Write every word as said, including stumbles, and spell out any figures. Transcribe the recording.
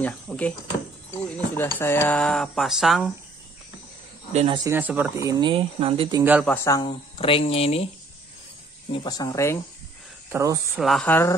Ya, oke. Ini sudah saya pasang dan hasilnya seperti ini. Nanti tinggal pasang ringnya ini. Ini pasang ring. Terus lahar.